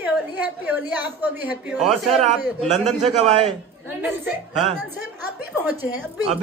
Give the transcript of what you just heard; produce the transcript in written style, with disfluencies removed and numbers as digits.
Holi, happy Holi, आपको भी happy Holi. और सर आप लंदन से कब आए? लंदन से? हाँ। लंदन से अभी पहुंचे हैं, अभी।